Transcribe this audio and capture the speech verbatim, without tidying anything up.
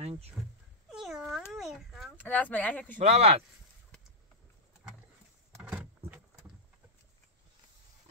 دست مری اگه کشو. برو بعد.